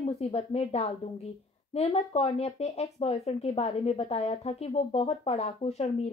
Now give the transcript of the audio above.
मुसीबत में डाल दूंगी। निमरत कौर ने अपने एक्स बॉयफ्रेंड के बारे में बताया था कि वो बहुत पढ़ाकू, शर्मीला।